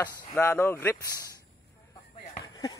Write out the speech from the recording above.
Na ano, grips.